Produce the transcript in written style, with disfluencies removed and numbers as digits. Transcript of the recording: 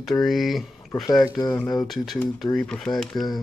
3 perfecta, another 2, 2, 3 perfecta.